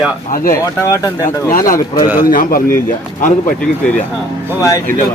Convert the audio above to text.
അതെ. ഓട്ടവാട്ടം. ഞാൻ അഭിപ്രായത്തിൽ ഞാൻ പറഞ്ഞില്ല, ആർക്ക് പറ്റിയെങ്കിൽ തരിക. ഇപ്പൊ.